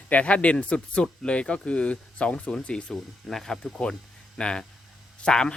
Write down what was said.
แต่ถ้าเด่นสุดๆเลยก็คือ 2040 นะครับทุกคนนะ